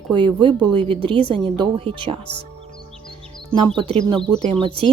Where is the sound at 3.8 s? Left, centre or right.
Centre.